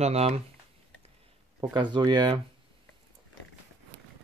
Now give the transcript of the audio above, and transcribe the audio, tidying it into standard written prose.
Nam pokazuje.